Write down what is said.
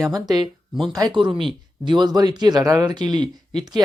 म्हणते, मग काय करू मी? दिवसभर इतकी रडारड केली, इतकी.